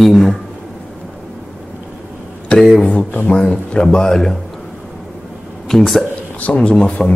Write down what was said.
Trevo também trabalha. King somos uma família.